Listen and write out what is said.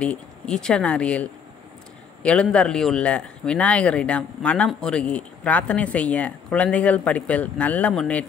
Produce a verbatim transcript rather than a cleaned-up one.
ஈச்சனாரியில் எழுந்தருளியுள்ள விநாயகரிடம் மனம் உருகி பிரார்த்தனை செய்ய குழந்தைகள் படிப்பில் நல்ல முன்னேற்றம்.